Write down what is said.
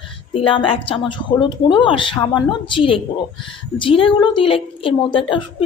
দিলাম 1 চামচ হলুদ গুঁড়ো আর সামান্য জিরে গুঁড়ো। জিরে গুঁড়ো দিলে এর মধ্যে একটা